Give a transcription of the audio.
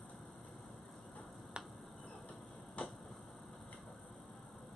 (no speech)